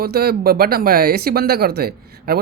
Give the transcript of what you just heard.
बोलतोय button AC बंद करतोय. अरे.